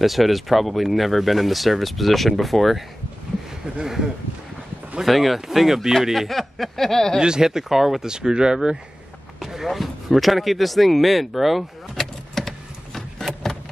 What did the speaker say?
This hood has probably never been in the service position before. Thing of beauty. You just hit the car with the screwdriver. We're trying to keep this thing mint, bro.